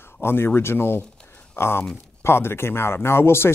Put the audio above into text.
on the original pod that it came out of. Now, I will say